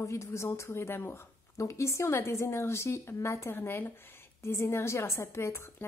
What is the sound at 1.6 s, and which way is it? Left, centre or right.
A woman's voice, left.